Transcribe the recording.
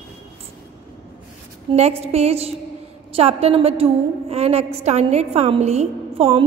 Next page, chapter number 2, an extended family forms.